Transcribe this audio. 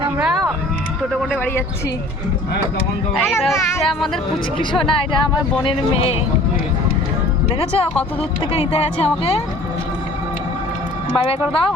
আমরা টোটো করে বাড়ি যাচ্ছি। আর এটা হচ্ছে আমাদের পুচকি সোনা, এটা আমার বোনের মেয়ে। দেখেছো কত দূর থেকে নিতে গেছে আমাকে। বাই বাই করে দাও।